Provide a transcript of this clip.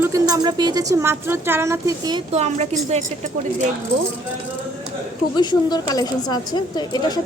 কিন্তু আমরা পেয়ে যাচ্ছি মাত্র 4 আনা থেকে। তো আমরা কিন্তু একটা একটা করে দেখব, খুবই সুন্দর কালেকশনস আছে। তো এটার সাথে।